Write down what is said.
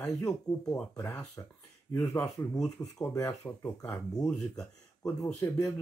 E ocupam a praça, e os nossos músicos começam a tocar música. Quando você menos